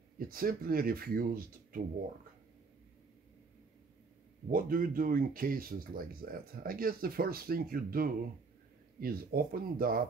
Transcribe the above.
It simply refused to work. What do you do in cases like that? I guess the first thing you do is open up.